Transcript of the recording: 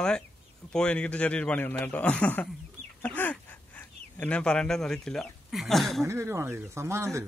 അതെ പോയി എനിക്കിട്ട് ചെറിയൊരു പണി വന്നു കേട്ടോ. എന്നെ പറയണ്ടെന്ന് അറിയത്തില്ല. പണി തരുവാണോ ഇത്? സമ്മാനം തരുമോ?